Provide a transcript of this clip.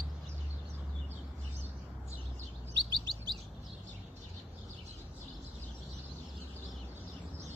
(no speech)